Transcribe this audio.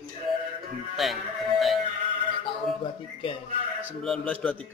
Genteng, genteng. Tahun 23. 1923.